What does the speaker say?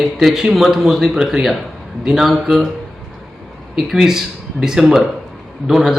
त्याची मतमोजणी प्रक्रिया दिनांक 21 डिसेंबर 2000.